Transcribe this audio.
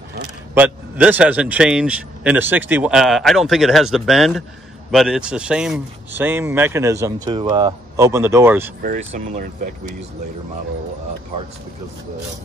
But this hasn't changed in the 60. I don't think it has the bend, but it's the same mechanism to open the doors. Very similar. In fact, we use later model parts because of the